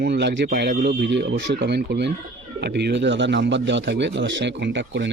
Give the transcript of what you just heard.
কেমন লাগছে পায়রাগুলো ভিডিও অবশ্যই কমেন্ট করবেন। আর ভিডিওতে দাদার নাম্বার দেওয়া থাকবে, দাদার সঙ্গে কন্ট্যাক্ট করে নেবেন।